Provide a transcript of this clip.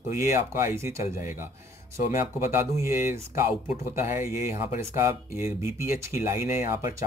तो ये आपका आईसी चल जाएगा। सो मैं आपको बता दूं, ये इसका आउटपुट होता है। ये यहाँ पर इसका ये बीपीएच की लाइन है, यहाँ पर।